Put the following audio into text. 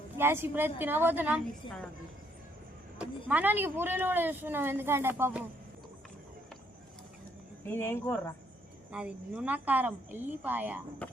Gas ఇప్పుడైతే తినబోతున్నాం. మనోనికి పూరీలు కూడా చేస్తున్నాం, ఎందుకంటే పాపం. నేనేం కూర్రా? నాది నూనె కారం ఎల్లిపాయ.